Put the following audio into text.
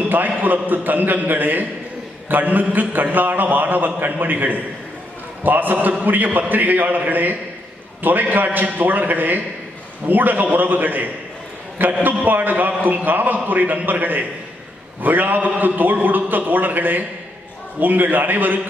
தாய்க்குலத்து தங்கங்களே, கண்ணுக்கு கண்ணான மாணவ கண்மணிகளே, பாசத்திற்குரிய பத்திரிகையாளர்களே, தொலைக்காட்சி தோழர்களே, ஊடக உறவுகளே, கட்டுப்பாடு காக்கும் காவல்துறை நண்பர்களே, விழாவுக்கு தோள் கொடுத்த தோழர்களே, உங்கள் அனைவருக்கும்.